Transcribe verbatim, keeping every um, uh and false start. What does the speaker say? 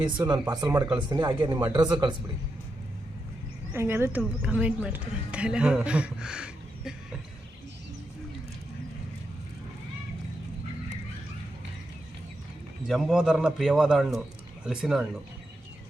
Piece ನಾನು parcel ಮಾಡಿ ಕಳಿಸ್ತೀನಿ. ಹಾಗೆ ನಿಮ್ಮ ಅಡ್ರೆಸ್ಸು ಕಳಿಸ್ಬಿಡಿ. ಹಂಗಾದ್ರೆ ತುಂಬ ಕಮೆಂಟ್ ಮಾಡ್ತಾರಂತಲ್ಲ. ಜಂಬೋದರನ ಪ್ರಿಯವಾದ ಹಣ್ಣು ಹಲಸಿನ ಹಣ್ಣು.